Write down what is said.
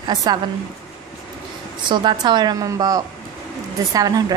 a 7. So that's how I remember the 700.